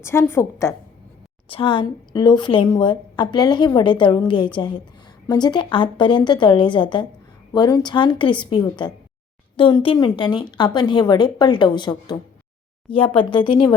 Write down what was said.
छान फुगतात. छान लो फ्लेमवर आपल्याला हे वडे तळून घ्यायचे आहेत, म्हणजे ते आतपर्यंत तळले जातात, वरून छान क्रिस्पी होतात. 2-3 मिनिटांनी आपण हे वडे पलटवू शकतो. या पद्धतीने.